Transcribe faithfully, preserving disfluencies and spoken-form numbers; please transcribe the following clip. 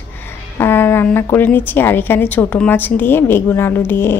রান্না করে নিচ্ছি। আর এখানে ছোট মাছ দিয়ে বেগুন আলু দিয়ে।